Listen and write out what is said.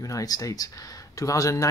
United States. 2009.